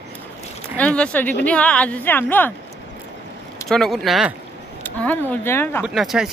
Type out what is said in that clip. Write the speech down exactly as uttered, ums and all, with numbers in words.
Anniversary पनि छ आज चाहिँ हाम्रो। सोना उठ्न। अँ, म उठ्दैन त। उठ्न।